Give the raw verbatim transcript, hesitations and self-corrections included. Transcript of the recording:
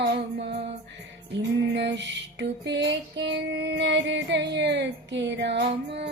ಇನ್ನಷ್ಟು ಬೇಕೆನ್ನ ಹೃದಯಕ್ಕೆ ರಾಮ.